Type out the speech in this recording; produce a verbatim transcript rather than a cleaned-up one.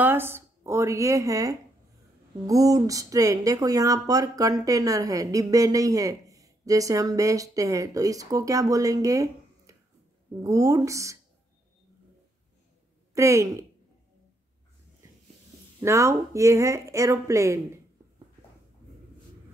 बस और ये है गुड्स ट्रेन। देखो यहाँ पर कंटेनर है, डिब्बे नहीं है जैसे हम बेचते हैं, तो इसको क्या बोलेंगे? Goods train. Now ये है एरोप्लेन।